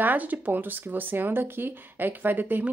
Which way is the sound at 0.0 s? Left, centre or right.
Right.